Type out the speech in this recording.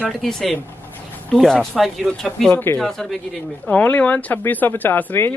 Shirt की same 2650, 2650 रुपए की रेंज में। Only one 2650 range.